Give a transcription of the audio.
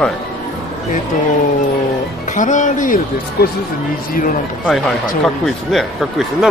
カラーレールで少しずつ虹色なんかも。はいはいはい。かっこいいですね。かっこいいですね。なる。